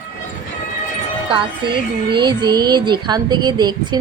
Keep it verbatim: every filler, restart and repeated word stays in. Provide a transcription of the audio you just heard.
কাছে দূরে যে যেখান থেকে দেখছেন।